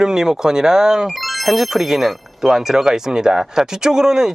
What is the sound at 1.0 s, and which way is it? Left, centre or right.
Speech, centre.